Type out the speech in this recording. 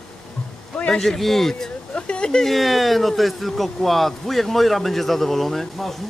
Będzie Bo ja się git. boję. Nie, no to jest tylko kład. Wujek Mojra będzie zadowolony. Masz.